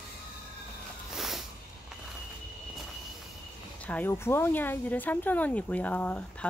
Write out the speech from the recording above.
자, 요 부엉이 아이들은 3,000원이고요.